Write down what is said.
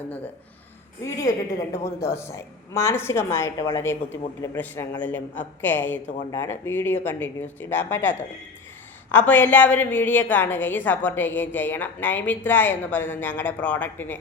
Video ഇട്ടിട്ട് 2-3 ദിവസമായി. മാനസികമായിട്ട് വളരെ ബുദ്ധിമുട്ടിലും പ്രശ്നങ്ങളിലും ഒക്കെ ആയതുകൊണ്ടാണ് വീഡിയോ കണ്ടിന്യൂസ് ഇടാൻ പറ്റാത്തത്. അപ്പോൾ എല്ലാവരും വീഡിയോ കാണുകയും സപ്പോർട്ട് ചെയ്യുകയും ചെയ്യണം. നൈമിത്ര എന്ന് പറയുന്ന ഞങ്ങളുടെ പ്രോഡക്റ്റിനെ.